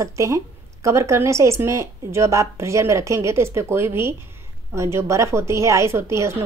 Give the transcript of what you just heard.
सकते हैं। कवर करने से इसमें जब आप फ्रीजर में रखेंगे तो इस पर कोई भी जो बर्फ़ होती है, आइस होती है, उसमें।